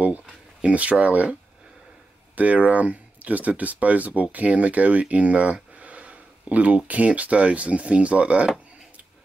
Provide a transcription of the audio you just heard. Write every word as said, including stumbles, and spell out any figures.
In Australia. They're um, just a disposable can. They go in uh, little camp stoves and things like that.